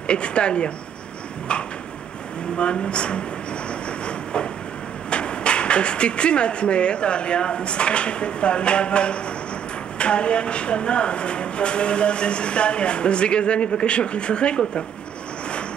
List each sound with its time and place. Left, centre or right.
0.0 s speech: left
1.5 s a sound: left
2.5 s speech: left
4.0 s train: left
5.1 s speech: left